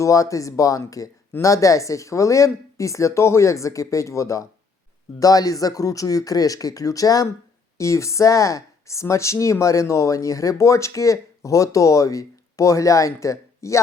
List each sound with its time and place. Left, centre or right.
0.0 s speech: left